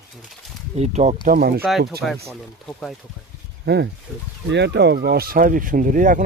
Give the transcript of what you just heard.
এই টকটা মানুষ খুব থোকায় থোকায় ফলন, থোকায় থোকায়। হ্যাঁ, এটা অস্বাভাবিক সুন্দর। এই এখন।